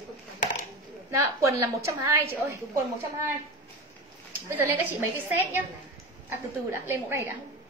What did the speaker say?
Đó, quần là 120 chị ơi, quần 120. Bây giờ lên các chị mấy cái set nhá. À, từ từ đã, lên mẫu này đã.